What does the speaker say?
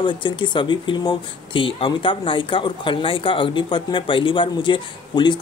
बच्चन की सभी फिल्मों थी। अमिताभ नायिका और खलनायिका अग्निपथ में पहली बार मुझे पुलिस।